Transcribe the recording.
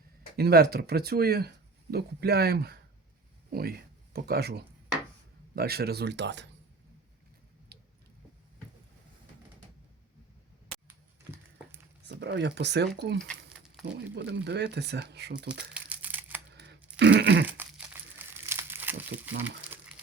Інвертор працює, докупляємо. Ой, покажу далі результат. Забрав я посилку. Ну і будемо дивитися, що тут. Що тут нам.